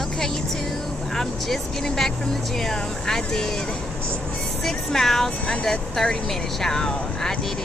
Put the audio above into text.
Okay, YouTube, I'm just getting back from the gym. I did 6 miles under 30 minutes, y'all. I did it.